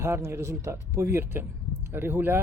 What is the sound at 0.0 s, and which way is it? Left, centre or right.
Speech, right.